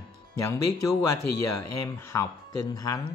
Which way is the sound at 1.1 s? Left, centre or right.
Left.